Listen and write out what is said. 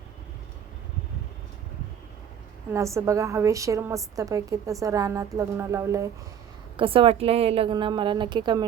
आणि असं बघा हवेशीर मस्तपैकी तसं रानात लग्न लावलं आहे. कसं वाटलं हे लग्न मला नक्की कमेंट.